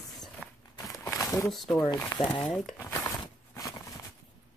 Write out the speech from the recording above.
Little storage bag.